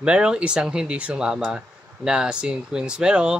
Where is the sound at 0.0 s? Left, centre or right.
Centre.